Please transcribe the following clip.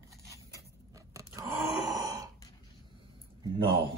No.